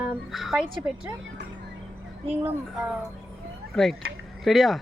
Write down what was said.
பயிற்சி பெற்று நீங்களும். ரைட், ரெடியா?